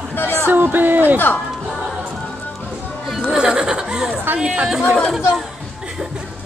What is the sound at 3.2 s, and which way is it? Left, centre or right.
Speech, centre.